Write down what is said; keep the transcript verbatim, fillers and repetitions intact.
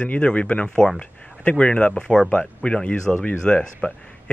Either, we've been informed. I think we were into that before, but we don't use those, we use this. But